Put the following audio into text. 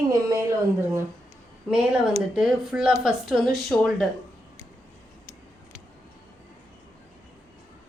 இங்கே மேலே வந்துடுங்க. மேலே வந்துட்டு ஃபுல்லாக ஃபஸ்ட்டு வந்து ஷோல்டர்.